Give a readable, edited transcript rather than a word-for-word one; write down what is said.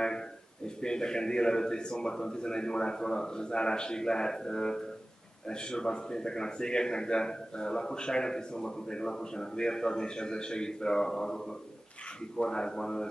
Meg, és pénteken délelőtt és szombaton 11 órától a zárásig lehet elsősorban pénteken a cégeknek, de a lakosságnak, és szombaton pedig a lakosságnak vért adni, és ezzel segítve azoknak, akik kórházban.